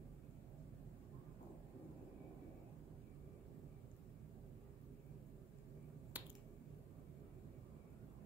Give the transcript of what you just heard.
(no speech)